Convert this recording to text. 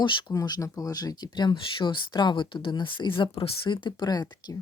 Ложку можна положити, і прям що страви туди і запросити предків.